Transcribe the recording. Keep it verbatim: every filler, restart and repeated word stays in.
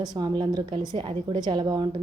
స్వాములందరూ కలిసి, అది కూడా చాలా బాగుంటుంది.